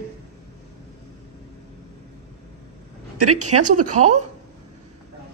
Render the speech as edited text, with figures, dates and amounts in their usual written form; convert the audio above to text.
Did it cancel the call?